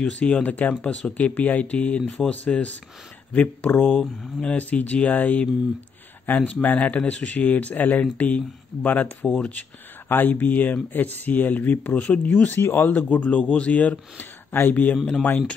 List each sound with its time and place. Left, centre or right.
0.2 s speech: left
3.8 s speech: centre
4.4 s speech: left
10.0 s speech: left
12.4 s speech: left